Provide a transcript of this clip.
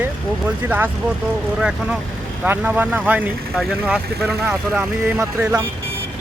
ও বলছিল আসবো, তো ওর এখনও রান্না বান্না হয়নি, তাই জন্য আসতে পেলো না। আসলে আমি এইমাত্র এলাম।